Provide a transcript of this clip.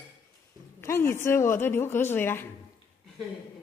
看你吃，我都流口水了。